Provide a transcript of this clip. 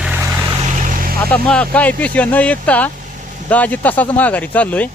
आता मग काय पिशव्या न ऐकता दाजी तसाच माघारी चाललोय.